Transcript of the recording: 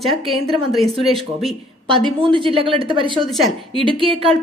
കേന്ദ്രമന്ത്രി സുരേഷ് ഗോപി. 13 ജില്ലകളെടുത്ത് പരിശോധിച്ചാൽ ഇടുക്കിയേക്കാൾ